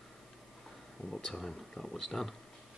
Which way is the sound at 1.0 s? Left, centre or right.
Centre.